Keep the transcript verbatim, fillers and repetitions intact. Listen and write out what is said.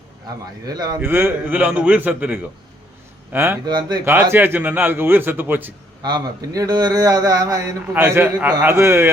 ஆமா, இதுல வந்து இது இதில் வந்து உயிர் சத்து இருக்கும். ஆ? இது வந்து காய்ச்சியாச்சுன்னா அதுக்கு உயிர் சத்து போச்சு. ஆமா, பின்னாடி ஒரு அது ஆமா இனிப்பு மாதிரி அது ச- இருக்கும். அது.